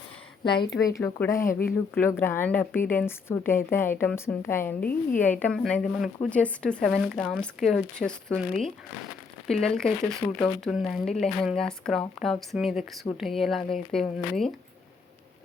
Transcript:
Light వెయిట్లో కూడా heavy లుక్లో గ్రాండ్ అపీరెన్స్ తోటి అయితే ఐటమ్స్ ఉంటాయండి. ఈ ఐటమ్ అనేది మనకు జస్ట్ 7 గ్రామ్స్కి వచ్చేస్తుంది. పిల్లలకైతే సూట్ అవుతుందండి. లెహెంగాస్, క్రాప్ టాప్స్ మీదకి సూట్ అయ్యేలాగైతే ఉంది.